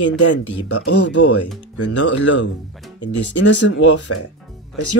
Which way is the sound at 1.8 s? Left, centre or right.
Left.